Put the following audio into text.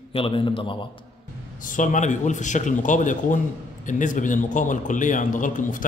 يلا بينا نبدأ مع بعض. السؤال معنا بيقول في الشكل المقابل يكون النسبة بين المقاومة الكلية عند غلق المفتاح.